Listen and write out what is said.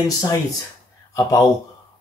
Insight about.